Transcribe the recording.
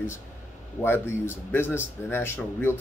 Widely used in business. The National Realtor.